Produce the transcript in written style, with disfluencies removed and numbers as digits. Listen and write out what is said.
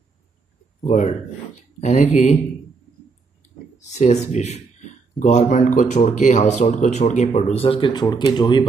World, यानी कि शेष विश्व, गवर्नमेंट को छोड़ के, हाउस होल्ड को छोड़ के, प्रोड्यूसर के छोड़ के जो भी।